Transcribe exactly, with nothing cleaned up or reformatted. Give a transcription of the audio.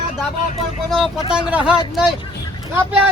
ધાબા પર કોઈનો પતંગ રહે જ નહીં. કાપ્યા.